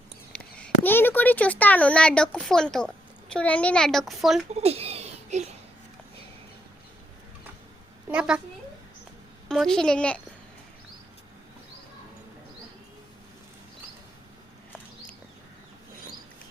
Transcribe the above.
నేను కూడా చూస్తాను నా డొక్కు ఫోన్తో. చూడండి నా డొక్కు ఫోన్. నా పక్క మోక్షి నిన్నే.